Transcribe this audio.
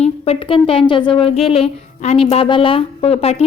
पटकन त्यांच्याजवळ गेले आणि बाबाला पाठी.